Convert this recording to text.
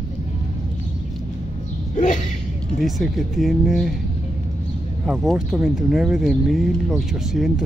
Dice que tiene agosto 29 de 1800.